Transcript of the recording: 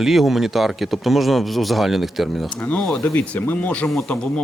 Гуманітарки, тобто можна в узагальнених термінах. Ну, дивіться, ми можемо там в